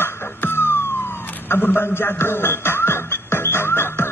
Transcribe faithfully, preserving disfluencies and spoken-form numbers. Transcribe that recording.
Ampun Bang Jago.